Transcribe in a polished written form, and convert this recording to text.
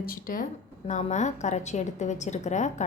வச்சுட்டு நாம் கரைச்சி எடுத்து வச்சுருக்கிற.